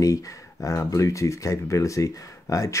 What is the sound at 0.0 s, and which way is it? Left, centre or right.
Speech, left.